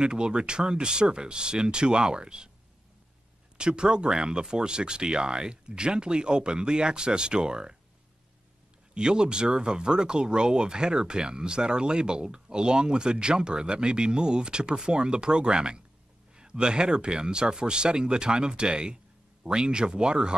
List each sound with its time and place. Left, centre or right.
0.0 s speech: right
3.5 s speech: right
8.9 s speech: right